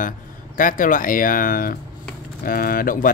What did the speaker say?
các cái loại động vật.